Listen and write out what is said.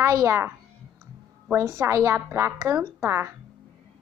Vou ensaiar pra cantar.